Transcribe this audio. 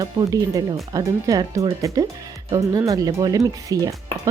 പൊടിയുണ്ടല്ലോ, അതും ചേർത്ത് കൊടുത്തിട്ട് ഒന്ന് നല്ലപോലെ മിക്സ് ചെയ്യുക. അപ്പോൾ